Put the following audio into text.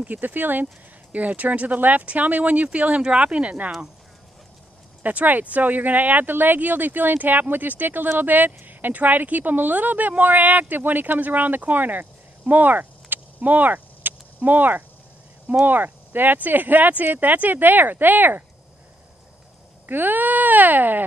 Keep the feeling. You're going to turn to the left. Tell me when you feel him dropping it now. That's right. So you're going to add the leg yieldy feeling, tap him with your stick a little bit, and try to keep him a little bit more active when he comes around the corner. More, more, more, more. That's it, that's it, that's it. There, there. Good.